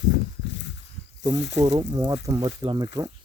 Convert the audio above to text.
Tumakuru 39 kilometre.